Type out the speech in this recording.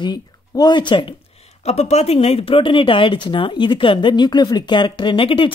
OH ஆகிடும். அப்போ பார்த்தீங்கன்னா இது புரோட்டனேட் ஆயிடுச்சுன்னா இதுக்கு அந்த nucleophilic character negative.